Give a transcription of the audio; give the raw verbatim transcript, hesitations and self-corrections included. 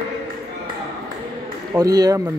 और ये है मंदिर।